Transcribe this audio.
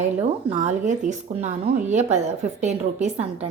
నాలుగే తీసుకున్నాను. ఇయే 15 రూపీస్ అంట.